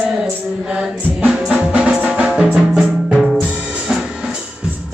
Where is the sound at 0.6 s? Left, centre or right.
Centre.